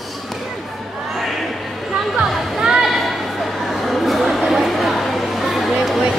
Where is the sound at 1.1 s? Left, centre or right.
Centre.